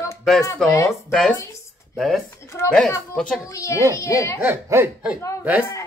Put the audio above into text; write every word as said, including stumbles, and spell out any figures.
Best, to, best, best, best, poczekaj, nie, nie, hej, hej, hej, best.